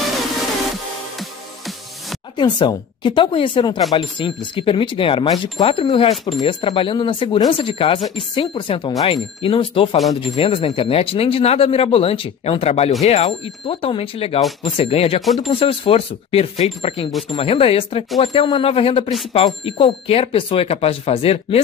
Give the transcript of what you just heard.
Atenção! Que tal conhecer um trabalho simples que permite ganhar mais de R$ 4.000 por mês trabalhando na segurança de casa e 100% online? E não estou falando de vendas na internet nem de nada mirabolante. É um trabalho real e totalmente legal. Você ganha de acordo com seu esforço. Perfeito para quem busca uma renda extra ou até uma nova renda principal. E qualquer pessoa é capaz de fazer, mesmo